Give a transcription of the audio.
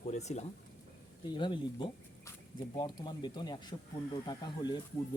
করেছিলাম। তো এইভাবে লিখব যে বর্তমান বেতন 115 টাকা হলে পূর্বে।